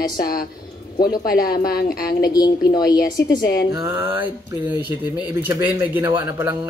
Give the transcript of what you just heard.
Sa 8 pa lamang ang naging Pinoy citizen. Ay, Pinoy citizen. Ibig sabihin may ginawa na palang